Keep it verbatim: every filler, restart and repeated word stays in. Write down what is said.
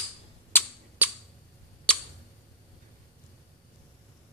(no speech)